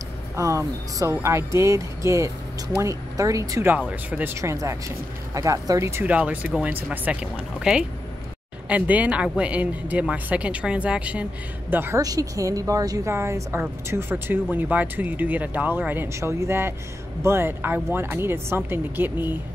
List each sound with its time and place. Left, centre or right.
0.4 s speech: right
3.6 s speech: right
4.4 s speech: right
6.0 s speech: centre
11.7 s speech: right
12.0 s speech: right
13.1 s speech: right
16.2 s speech: right